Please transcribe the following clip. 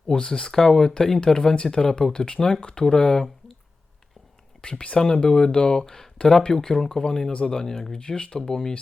Uzyskały te interwencje terapeutyczne, które przypisane były do terapii ukierunkowanej na zadanie. Jak widzisz, to było miejsce.